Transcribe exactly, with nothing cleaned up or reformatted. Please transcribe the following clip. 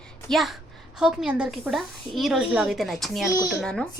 Yeah, hope మీ అందరికీ కూడా ఈ రోజు వ్లాగ్ అయితే నచ్చింది అనుకుంటున్నాను.